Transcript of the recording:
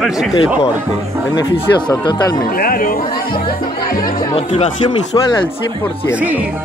Este deporte, beneficioso totalmente. Claro. Motivación visual al 100%. Sí.